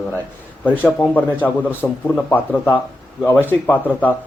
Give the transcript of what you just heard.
आहे. परीक्षा फॉर्म भरण्याच्या अगोदर संपूर्ण पात्रता, आवश्यक पात्रता.